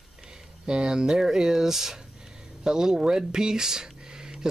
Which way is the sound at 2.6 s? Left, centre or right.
Right.